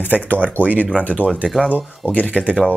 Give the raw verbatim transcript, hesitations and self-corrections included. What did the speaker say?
Efecto arcoíris durante todo el teclado, o quieres que el teclado